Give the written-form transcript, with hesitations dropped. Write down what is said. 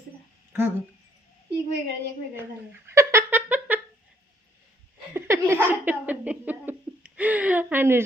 का ग? एक वेगळं झालं. मी आता बघितलं. अनुष.